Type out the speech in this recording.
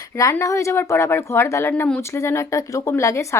রান্না হয়ে যাওয়ার পর আবার ঘর দালান না মুছলে যেন একটা কীরকম লাগে।